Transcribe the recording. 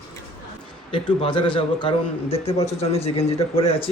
একটু বাজারে যাব, কারণ দেখতে পাচ্ছ যে আমি যে গেঞ্জিটা পরে আছি।